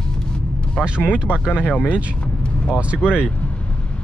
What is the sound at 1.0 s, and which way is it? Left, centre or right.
Speech, left.